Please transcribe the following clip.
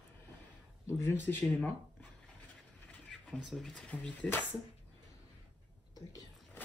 Donc je vais me sécher les mains. Je prends ça vite en vitesse. Tac.